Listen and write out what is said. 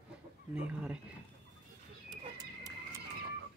नहीं खा रहे।